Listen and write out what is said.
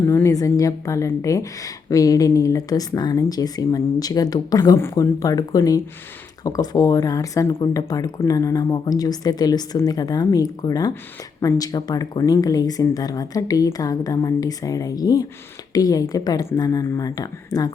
నిజం చెప్పాలంటే వేడి నీళ్ళతో స్నానం చేసి మంచిగా దుప్పటి కప్పుకొని పడుకొని ఒక 4 అవర్స్ అనుకుంటా పడుకున్నాను. నా ముఖం చూస్తే తెలుస్తుంది కదా మీకు కూడా. మంచిగా పడుకొని ఇంకా లేచిన తర్వాత టీ తాగుదామని డిసైడ్ అయ్యి టీ అయితే పెడుతున్నాను అనమాట. నాకు.